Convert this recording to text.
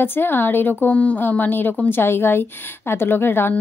আছে। আর এরকম মানে এরকম জায়গায় এত লোকের রান্না।